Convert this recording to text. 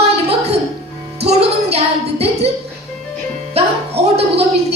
Bakın torunum geldi dedi. Ben orada bulabildiğim